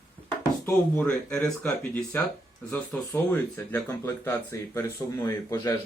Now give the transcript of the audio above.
Стовбури РСК-50 застосовуються для комплектації пересувної пожежної.